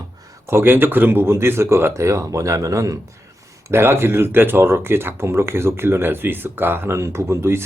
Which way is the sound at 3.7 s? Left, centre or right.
Right.